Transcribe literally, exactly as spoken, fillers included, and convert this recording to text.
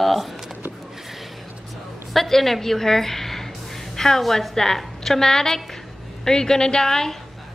Let's interview her. How was that? Traumatic? Are you gonna die?